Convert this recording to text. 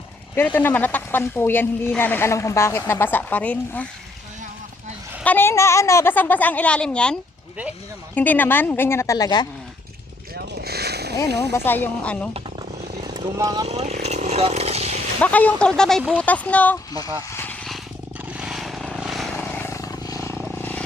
Pero ito naman, natakpan po yan. Hindi namin alam kung bakit nabasa pa rin. Oh. Kanina, ano, basang-basa ang ilalim yan? Hindi. Hindi naman, ganyan na talaga. Ayan oh, basa yung ano. Lumang ano eh. Uga. Baka yung tolda may butas, no? Baka.